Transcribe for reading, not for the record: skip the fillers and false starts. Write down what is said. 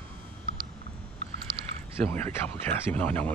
Still got a couple casts, even though I know.